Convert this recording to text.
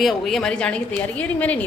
हो गई हमारी जाने की तैयारी। ये मैंने नहीं।